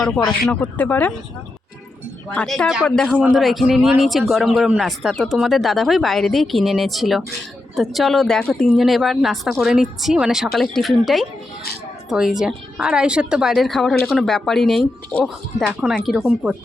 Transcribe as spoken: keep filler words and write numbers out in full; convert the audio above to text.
আরও পড়াশোনা করতে পারে। আর তারপর দেখো বন্ধুরা, এখানে নিয়ে নিয়েছি গরম গরম নাস্তা। তো তোমাদের দাদাভাই বাইরে দিয়ে কিনে এনেছিল। তো চলো দেখো, তিনজনে এবার নাস্তা করে নিচ্ছি, মানে সকালের টিফিনটাই। তো এই যে, আর আয়ুষের তো বাইরের খাবার হলে কোনো ব্যাপারই নেই। ওহ দেখো না কীরকম করছে।